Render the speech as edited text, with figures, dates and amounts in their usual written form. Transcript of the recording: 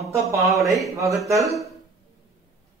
மொத்த பாவலை வகுத்தல்.